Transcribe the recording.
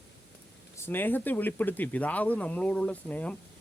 സ്നേഹത്തെ വെളിപ്പെടുത്തി. പിതാവ് നമ്മളോടുള്ള സ്നേഹം.